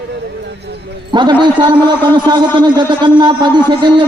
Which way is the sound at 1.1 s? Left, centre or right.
Centre.